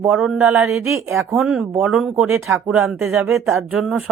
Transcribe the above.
বরণডালা ready, এখন বরণ করে ঠাকুর আনতে যাবে, তার জন্য।